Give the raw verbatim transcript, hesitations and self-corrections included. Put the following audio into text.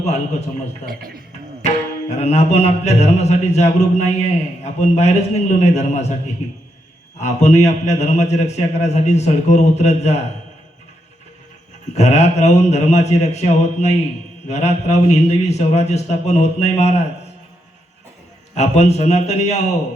हलकं समजतात, कारण आपण आपल्या धर्मासाठी जागरूक नाही आहे. आपण बाहेरच निघलो नाही धर्मासाठी. आपणही आपल्या धर्माची रक्षा करायसाठी सडकावर उतरत जा. घरात राहून धर्माची रक्षा होत नाही. घरात राहून हिंदवी स्वराज्य स्थापन होत नाही महाराज. आपण सनातनी आहो.